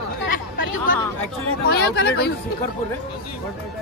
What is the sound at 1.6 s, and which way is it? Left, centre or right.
Speech, left.